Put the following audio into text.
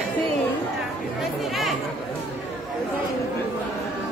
Sí.